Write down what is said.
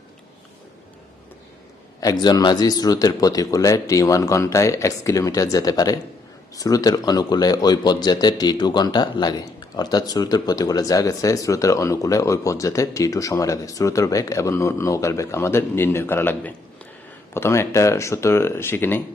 একজন মাঝি স্রোতের প্রতিকূলে T1 ঘন্টায় 1 কিলোমিটার যেতে পারে। স্রোতের অনুকূলে ওই পথ যেতে T2 ঘন্টা লাগে। অর্থাৎ স্রোতের প্রতিকূলে যা গেছে, স্রোতের অনুকূলে ওই পথ যেতে T2 সময় লাগে। স্রোতের বেগ এবং নৌকার বেগ আমাদের নির্ণয় করা লাগবে। প্রথমে একটা সূত্র শিখে নিই।